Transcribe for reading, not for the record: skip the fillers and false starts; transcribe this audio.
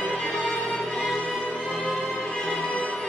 (no speech)